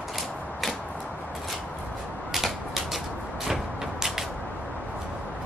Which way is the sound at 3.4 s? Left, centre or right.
Centre.